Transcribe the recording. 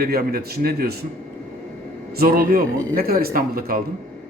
Bir ameliyat için ne diyorsun? Zor oluyor mu? Ne kadar İstanbul'da kaldın?